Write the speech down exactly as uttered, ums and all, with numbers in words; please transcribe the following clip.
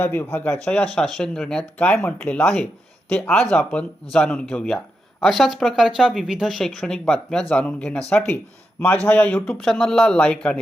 विभागाच्या या शासन निर्णयात काय म्हटलेलं आहे ते आज आपण जाणून घेऊया. अशाच प्रकारच्या विविध शैक्षणिक बातम्या जाणून घेण्यासाठी माझ्या या यूट्यूब चॅनलला लाईक आणि